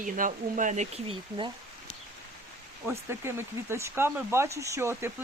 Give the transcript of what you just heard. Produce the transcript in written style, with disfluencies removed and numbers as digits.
У мене квітне. Ось такими квіточками бачу, що.